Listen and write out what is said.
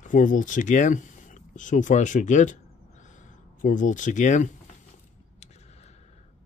4 volts again. So far so good. 4 volts again.